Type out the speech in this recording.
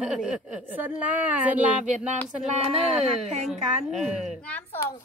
Sơn La. Sơn La, Việt Nam, Sơn La ꞌnớ. ꞌHặc ꞌpéng căn. Ngắm song.